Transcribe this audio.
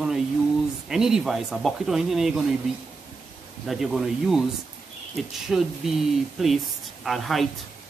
Going to use any device, a bucket or anything that you're going to use, it should be placed at height.